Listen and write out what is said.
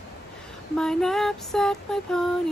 My knapsack, my pony.